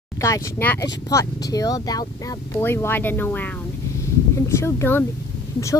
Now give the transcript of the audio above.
Guys, now is part 2 about that boy riding around. And so dumb and so.